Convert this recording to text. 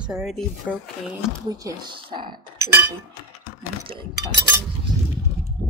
It's already broken, which is sad, really. I need to like pack this.